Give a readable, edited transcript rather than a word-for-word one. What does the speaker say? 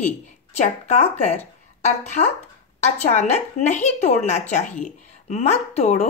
चटकाकर अर्थात अचानक नहीं तोड़ना चाहिए। मत तोड़ो।